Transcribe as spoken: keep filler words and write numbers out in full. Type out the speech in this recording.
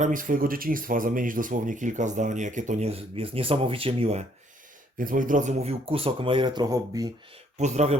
Swojego dzieciństwa zamienić dosłownie kilka zdań, jakie to nie, jest niesamowicie miłe. Więc moi drodzy, mówił Kusok My Retro Hobby. Pozdrawiam.